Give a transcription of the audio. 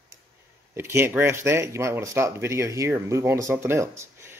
If you can't grasp that, you might want to stop the video here and move on to something else.